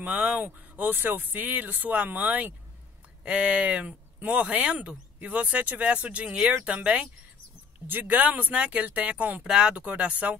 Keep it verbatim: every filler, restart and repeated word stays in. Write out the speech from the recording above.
Irmão, ou seu filho, sua mãe, é, morrendo, e você tivesse o dinheiro também, digamos, né, que ele tenha comprado o coração.